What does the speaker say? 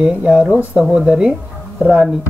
ಯಾರು? ಸಹೋದರಿ ರಾಣಿ.